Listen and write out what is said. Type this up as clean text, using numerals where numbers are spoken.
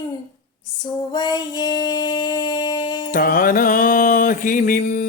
சுவையே. தானாகி.